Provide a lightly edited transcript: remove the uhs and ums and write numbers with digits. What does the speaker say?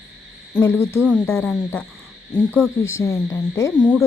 మెలుగుతూ ఉంటారంట. ఇంకొక విషయం ఏంటంటే మూడు.